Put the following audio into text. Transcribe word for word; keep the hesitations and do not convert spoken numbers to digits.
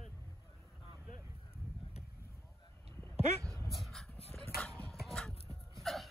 Hit.